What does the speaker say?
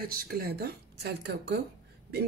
هذا الشكل هذا تاع الكاوكاو.